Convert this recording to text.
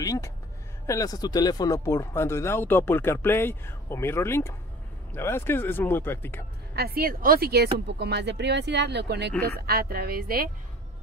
Link. Enlazas tu teléfono por Android Auto, Apple CarPlay o MirrorLink. La verdad es que es muy práctica. Así es. O si quieres un poco más de privacidad, lo conectas a través de